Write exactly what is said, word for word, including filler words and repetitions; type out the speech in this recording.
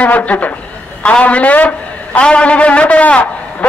বিবর্জিত। আওয়ামী লীগ, আওয়ামী লীগের নেতারা।